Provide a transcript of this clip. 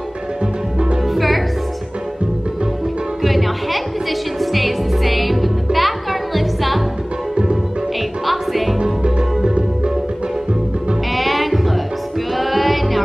First. Good, now head position stays the same, but the back arm lifts up. A passe. And close. Good, now